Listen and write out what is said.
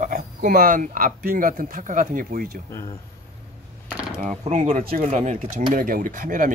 조그만 앞빈 같은 타카 같은 게 보이죠. 그런 거를 찍으려면 이렇게 정면에 그냥 우리 카메라맨.